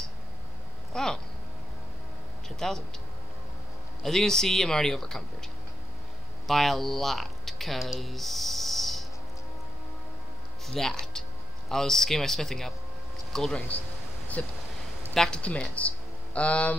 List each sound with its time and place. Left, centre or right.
0.9 s speech: centre
2.6 s speech: centre
4.0 s speech: centre
6.4 s speech: centre
10.7 s speech: centre
14.4 s speech: left
15.1 s speech: centre
15.4 s speech: left